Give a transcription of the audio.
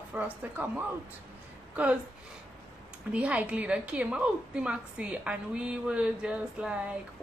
For us to come out, because the hike leader came out, the maxi, and we were just like,